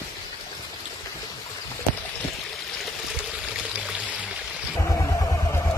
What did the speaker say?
(no speech)